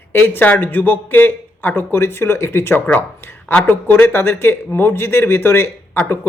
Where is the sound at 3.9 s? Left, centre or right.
Left.